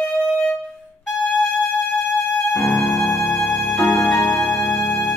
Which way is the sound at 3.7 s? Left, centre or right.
Centre.